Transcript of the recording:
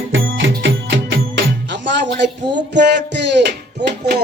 அம்மா உன்னை பூ போட்டு பூ.